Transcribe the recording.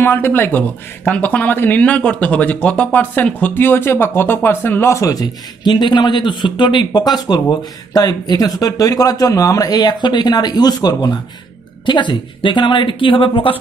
Multiply করব, কারণ তখন আমাদেরকে নির্ণয় করতে হবে যে কত পার্সেন্ট ক্ষতি হয়েছে বা কত পার্সেন্ট লস হয়েছে। কিন্তু এখানে আমরা যেহেতু সূত্রটি প্রকাশ করব, তাই এখানে সূত্রটি তৈরি করার জন্য আমরা এই 100টি এখানে আর ইউজ করব না, ঠিক আছে। তো এখানে আমরা এটি কীভাবে প্রকাশ